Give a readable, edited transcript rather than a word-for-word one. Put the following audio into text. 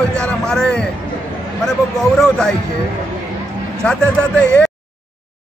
ત્યારે મને બહુ ગૌરવ થાય છે. સાથે સાથે એ.